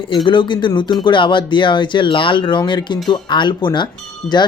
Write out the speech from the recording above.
এগুলোও কিন্তু নতুন করে আবার দেওয়া হয়েছে, লাল রঙের কিন্তু আলপনা। যা।